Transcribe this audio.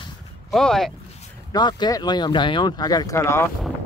But knock that limb down. I got to cut off.